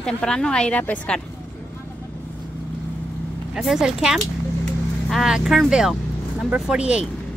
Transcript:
Temprano a ir a pescar. Ese es el camp. Kernville, number 48.